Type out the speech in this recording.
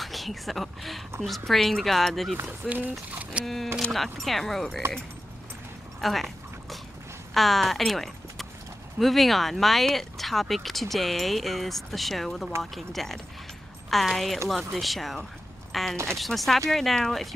So I'm just praying to God that he doesn't knock the camera over. Okay. Anyway, moving on. My topic today is the show The Walking Dead. I love this show, and I just want to stop you right now. If you